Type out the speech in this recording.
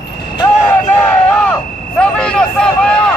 Salvino Salvia!